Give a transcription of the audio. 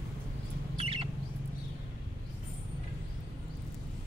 (no speech)